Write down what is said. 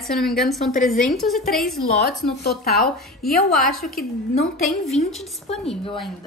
Se eu não me engano, são 303 lotes no total e eu acho que não tem 20 disponível ainda.